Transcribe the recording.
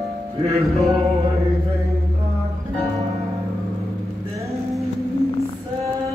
Perdoa e vem pra cá. Dança.